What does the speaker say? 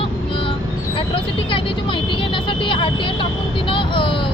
Atrocity कायद्याची माहिती घेण्यासाठी RTI टाकून तिनं.